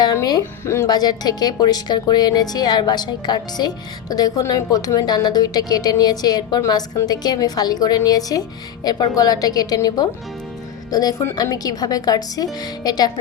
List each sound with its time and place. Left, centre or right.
0.0 s music: left
0.6 s speech: left
0.9 s a woman's voice: left
4.1 s a woman's voice: left
11.4 s speech: left